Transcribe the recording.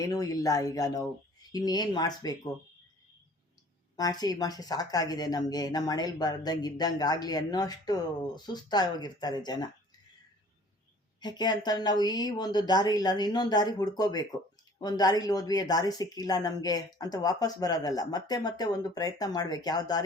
ಏನೂ ಇಲ್ಲ, ಈಗ ನಾವು ಇನ್ನೇನು ಮಾಡಿಸ್ಬೇಕು, ಮಾಡಿಸಿ ಮಾಡಿಸಿ ಸಾಕಾಗಿದೆ ನಮಗೆ, ನಮ್ಮ ಮನೇಲಿ ಬರ್ದಂಗೆ ಇದ್ದಂಗೆ ಆಗಲಿ ಅನ್ನೋಷ್ಟು ಸುಸ್ತಾಗೋಗಿರ್ತಾರೆ ಜನ. ಯಾಕೆ ಅಂತಂದ್ರೆ ನಾವು ಈ ಒಂದು ದಾರಿ ಇಲ್ಲ ಅಂದರೆ ಇನ್ನೊಂದು ದಾರಿ ಹುಡ್ಕೋಬೇಕು. ಒಂದು ದಾರೀಲಿ ಹೋದ್ವಿ, ದಾರಿ ಸಿಕ್ಕಿಲ್ಲ ನಮಗೆ ಅಂತ ವಾಪಸ್ ಬರೋದಲ್ಲ, ಮತ್ತೆ ಮತ್ತೆ ಒಂದು ಪ್ರಯತ್ನ ಮಾಡ್ಬೇಕು ಯಾವ ದಾರಿ.